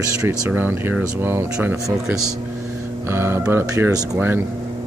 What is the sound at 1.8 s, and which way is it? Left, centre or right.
Speech, centre.